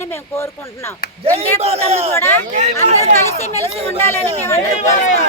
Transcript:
మేము కోరుకుంటున్నాం. ఎన్డీఏ కూటమి కూడా అందరూ కలిసి మెలిసి ఉండాలని మేము అందరూ కోరుకుంటున్నాం.